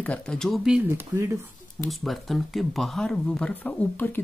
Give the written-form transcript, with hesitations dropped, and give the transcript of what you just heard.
करता है। जो भी लिक्विड उस बर्तन के बाहर वो बर्फ है ऊपर की।